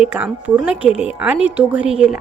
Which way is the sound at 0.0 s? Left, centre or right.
Centre.